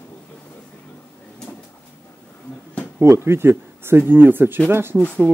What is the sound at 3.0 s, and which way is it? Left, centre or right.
Speech, right.